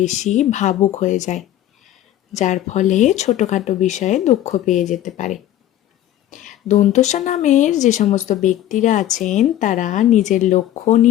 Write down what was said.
বেশি ভাবুক হয়ে যায়, যার ফলে ছোটোখাটো বিষয়ে দুঃখ পেয়ে যেতে পারে। দন্তস্ব নামের যে সমস্ত ব্যক্তিরা আছেন তারা নিজের লক্ষ্য।